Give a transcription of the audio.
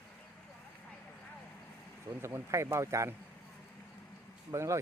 ศูนย์สมุนไพรเบ้าจาน เบิ่งเรา